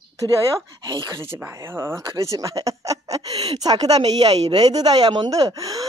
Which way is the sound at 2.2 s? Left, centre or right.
Right.